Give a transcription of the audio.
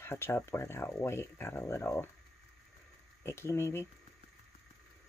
Touch up where that white got a little icky maybe.